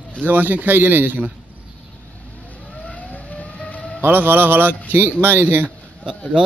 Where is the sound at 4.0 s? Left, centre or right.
Right.